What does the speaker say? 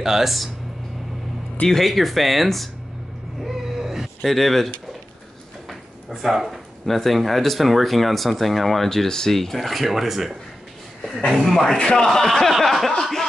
Us? Do you hate your fans? Hey, David. What's up? Nothing. I've just been working on something I wanted you to see. Okay, what is it? Oh my god!